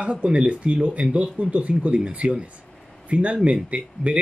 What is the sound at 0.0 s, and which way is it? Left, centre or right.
Speech, right.